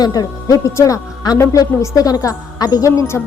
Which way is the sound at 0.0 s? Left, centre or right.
Left.